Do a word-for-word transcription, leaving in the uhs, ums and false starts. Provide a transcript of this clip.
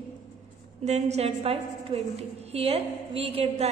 Then Z by twenty. Here we get the